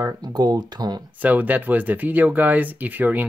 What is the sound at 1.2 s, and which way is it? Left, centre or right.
Speech, right.